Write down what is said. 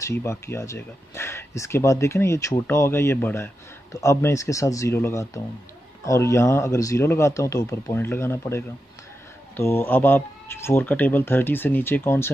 3 बाकी आ जाएगा। इसके बाद देखें ना, ये छोटा होगा ये बड़ा है, तो अब मैं इसके साथ 0 लगाता हूँ और यहाँ अगर 0 लगाता हूँ तो ऊपर पॉइंट लगाना पड़ेगा। तो अब आप 4 का टेबल 30 से नीचे कौन से